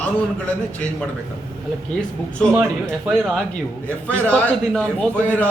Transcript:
ಕಾನೂನುಗಳನ್ನೇ change ಮಾಡಬೇಕಾಗ್ತದೆ. ಅಲ್ಲ, case book ಮಾಡಿ FIR ಆಗಿಯೂ FIR 20 ದಿನ, 30 ದಿನ.